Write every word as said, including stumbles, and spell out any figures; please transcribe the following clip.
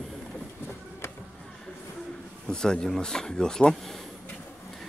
Сзади у нас весла.